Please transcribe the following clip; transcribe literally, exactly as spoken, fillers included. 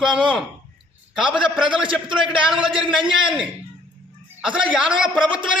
కాకపోతే ప్రజలకు చెప్తున్నా ఇక్కడ యానంలో జరిగిన అన్యాయాన్ని. అసలు యానంలో ప్రభుత్వం.